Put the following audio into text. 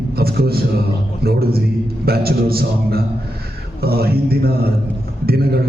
Of course ನೋಡಿದ್ವಿ bachelor ಸಾಂಗ್ನ. ಹಿಂದಿನ ದಿನಗಳನ್ನ.